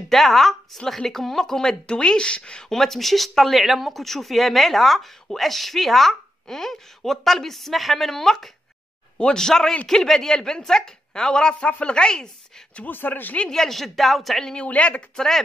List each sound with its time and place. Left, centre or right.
0.1 s a woman's voice: centre
1.9 s speech: left
2.7 s speech: centre
4.0 s a woman's voice: centre
9.2 s a woman's voice: left
12.8 s speech: left
13.5 s a woman's voice: centre
13.7 s speech: centre
14.8 s speech: left
15.1 s a woman's voice: centre